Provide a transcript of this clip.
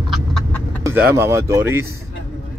და მამა დორის.